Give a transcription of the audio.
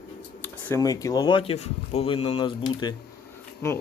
7 кВт повинно у нас бути. Ну,